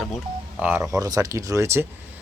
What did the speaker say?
Board আর horn circuit রয়েছে।